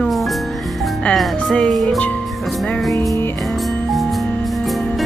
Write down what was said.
Sage, rosemary, and.